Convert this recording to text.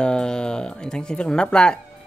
Anh Thắng xin phép nắp lại.